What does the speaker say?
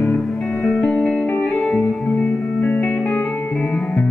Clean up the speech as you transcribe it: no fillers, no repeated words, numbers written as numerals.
(no speech)